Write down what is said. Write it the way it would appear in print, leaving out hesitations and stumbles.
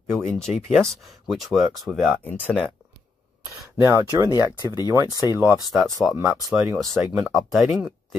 Built-in GPS, which works without internet. Now, during the activity, you won't see live stats like maps loading or segment updating.